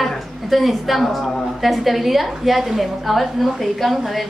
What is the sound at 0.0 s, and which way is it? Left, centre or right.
A woman's voice, centre.